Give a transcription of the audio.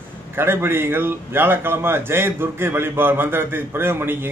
கடைபிடியுங்கள். வியாழக்கிழமை ஜெய துர்க்கை வழிபாடு மந்திரத்தை பிரயோகம் பண்ணிக்கிங்க.